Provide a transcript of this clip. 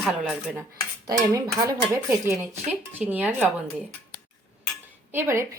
ভালো লাগবে না। তাই আমি ভালোভাবে ফেটিয়ে নিচ্ছি চিনি আর লবণ দিয়ে। এবারে।